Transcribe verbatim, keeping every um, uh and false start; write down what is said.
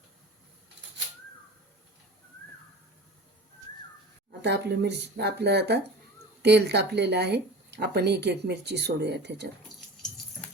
आता आपलं मिरची आपलं आता तेल तापलेलं आहे. आपण एक एक मिरची सोडूया त्याच्यात.